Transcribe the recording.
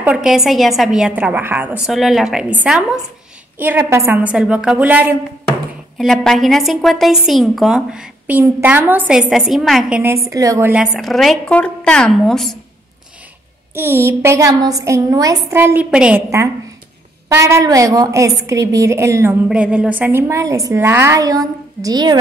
Porque esa ya se había trabajado. Solo la revisamos y repasamos el vocabulario. En la página 55 pintamos estas imágenes, luego las recortamos y pegamos en nuestra libreta para luego escribir el nombre de los animales. Lion, giraffe.